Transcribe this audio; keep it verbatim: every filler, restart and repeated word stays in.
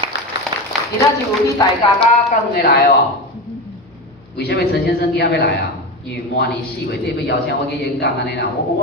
今仔日有比大家较较远的来哦。为啥物陈先生今仔欲来啊？因为明年四月底欲邀请我去演讲按呢啦，我讲。